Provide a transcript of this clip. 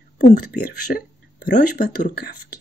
Punkt pierwszy. Prośba Turkawki.